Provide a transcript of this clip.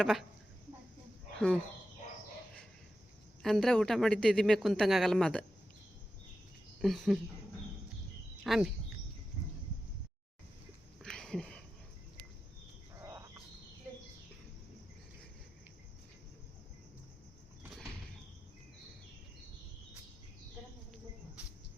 ಬಾ. ಹ್ಞೂ, ಅಂದ್ರೆ ಊಟ ಮಾಡಿದ್ದು ಇದಿಮೆ ಕುಂತಂಗೆ ಆಗಲ್ಲಮ್ಮ ಅದು. ಆಮಿ.